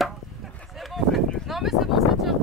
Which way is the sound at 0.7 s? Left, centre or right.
Centre.